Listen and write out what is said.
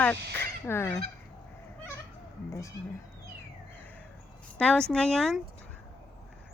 Park. Ah. Tapos ngayon,